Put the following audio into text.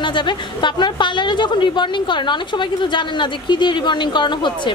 যাবে। তো আপনার পার্লারে যখন রিবন্ডিং করেন, অনেক সময় কিন্তু জানেন না যে কি দিয়ে রিবন্ডিং করানো হচ্ছে।